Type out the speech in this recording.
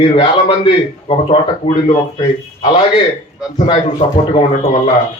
మీరు వేల మంది ఒక చోట కూడింది ఒకటి, అలాగే దళిత నాయకులు సపోర్ట్ గా ఉండటం వల్ల.